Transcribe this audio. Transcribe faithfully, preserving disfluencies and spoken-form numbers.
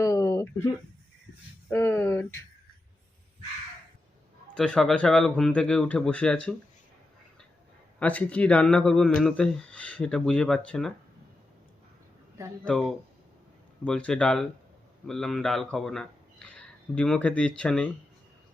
ওঠ। তো সকাল সকাল ঘুম থেকে উঠে বসে আছি। আজকে কি রান্না করব মেনুতে সেটা বুঝে পাচ্ছে না। তো বলছে ডাল, বললাম ডাল খাবো না, ডিমও খেতে ইচ্ছা নেই।